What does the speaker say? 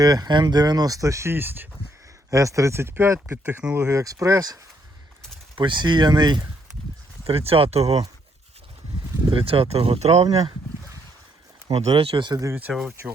М96 С35 під технологію Експрес. Посіяний 30 травня. О, до речі, ось дивіться, вовчок.